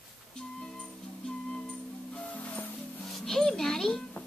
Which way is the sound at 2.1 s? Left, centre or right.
Left.